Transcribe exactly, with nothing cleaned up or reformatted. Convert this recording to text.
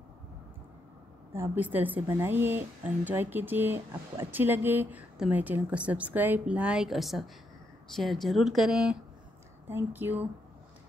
तो आप इस तरह से बनाइए और एंजॉय कीजिए। आपको अच्छी लगे तो मेरे चैनल को सब्सक्राइब, लाइक और सब शेयर ज़रूर करें। Thank you.